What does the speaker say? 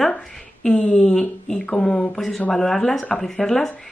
Y como, pues eso, valorarlas, apreciarlas.